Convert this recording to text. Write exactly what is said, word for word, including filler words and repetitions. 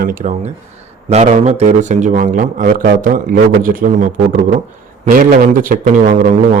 நினைக்கிறவங்க தாராளமாக தேர்வு செஞ்சு வாங்கலாம். அதற்காகத்தான் லோ பட்ஜெட்டில் நம்ம போட்டிருக்கிறோம். நேரில் வந்து செக் பண்ணி வாங்குறவங்களும்.